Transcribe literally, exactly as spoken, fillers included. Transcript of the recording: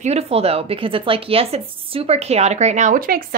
Beautiful though, because it's like, yes, it's super chaotic right now, which makes sense.